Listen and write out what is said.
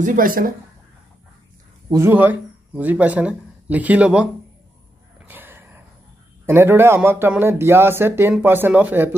বুজি পাইছেনে? উজু হয়, বুজি পাইছেনে? লিখি ল'ব। এনেদৰে আমাক তাৰমানে দিয়া আছে 10% অফ A।